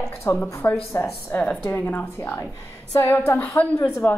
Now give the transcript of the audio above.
On the process of doing an RTI. So I've done hundreds of